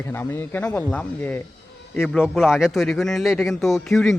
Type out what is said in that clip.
দেখেন আমি কেন বললাম যে এই ব্লকগুলো আগে তৈরি করে নিলে এটা কিন্তু কিউরিং।